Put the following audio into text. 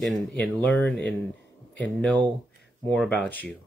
And learn and know more about you.